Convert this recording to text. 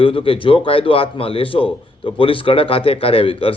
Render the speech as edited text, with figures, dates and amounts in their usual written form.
હતું કે જો કાયદો હાથમાં લેશો તો પોલીસ કડક હાથે કાર્યવાહી કરશે.